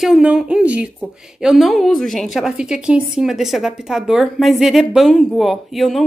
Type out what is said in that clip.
Que eu não indico. Eu não uso, gente, ela fica aqui em cima desse adaptador, mas ele é bambu, ó, e eu não